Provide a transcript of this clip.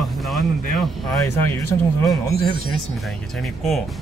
나왔는데요. 아, 이상하게 유리창 청소는 언제 해도 재밌습니다. 이게 재밌고.